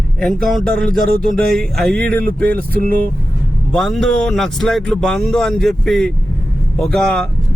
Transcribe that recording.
ఎన్కౌంటర్లు జరుగుతున్నాయి, ఐఈడీలు పేలుస్తున్నారు, బంద్, నక్సలైట్లు బంద్ అని చెప్పి ఒక